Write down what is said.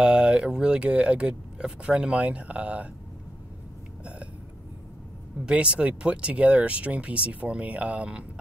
A really good friend of mine basically put together a StreamPC for me.